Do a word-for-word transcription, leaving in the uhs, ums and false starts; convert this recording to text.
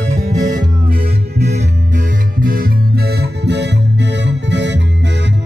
(no speech)